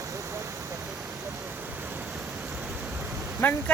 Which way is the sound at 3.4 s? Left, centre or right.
Left.